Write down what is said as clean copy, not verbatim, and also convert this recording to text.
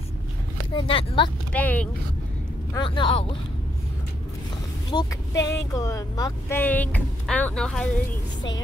And that mukbang. I don't know. Mukbang or mukbang. I don't know how to say.